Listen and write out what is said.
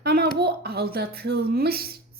Ama bu aldatılmış.